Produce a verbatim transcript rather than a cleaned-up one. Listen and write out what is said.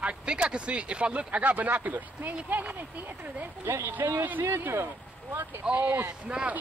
I think I can see. If I look, I got binoculars. Man, you can't even see it through this. Yeah, you can't even see it through. Look at Oh, that. Snap.